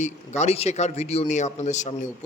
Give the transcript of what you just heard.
গাড়ি শেখার ভিডিও নিয়ে আপনাদের সামনে।